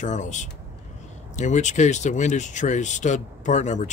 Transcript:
Externals. In which case the windage tray stud part number.